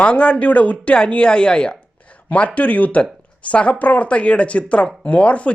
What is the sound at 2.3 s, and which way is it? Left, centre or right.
Speech, left.